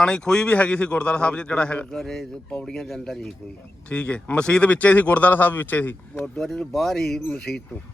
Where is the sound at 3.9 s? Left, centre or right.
Centre.